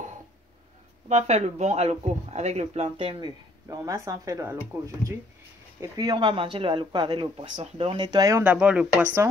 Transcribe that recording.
On va faire le bon alloco avec le plantain mûr. Donc on va s'en faire le alloco aujourd'hui. Et puis on va manger le alloco avec le poisson. Donc nettoyons d'abord le poisson.